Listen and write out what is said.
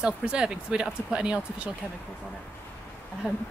Self-preserving, so we don't have to put any artificial chemicals on it.